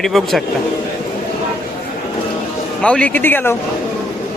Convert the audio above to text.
बघू शकता. माऊली, किती गेलो?